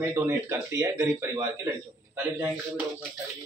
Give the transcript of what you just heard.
में डोनेट करती है गरीब परिवार की लड़कियों के लिए। ताली बजाएंगे सभी लोग संस्था के लिए।